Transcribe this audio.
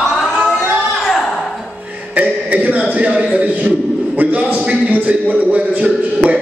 And can I tell you that it's true? When God speaks to you and tell you what to wear to church, wear.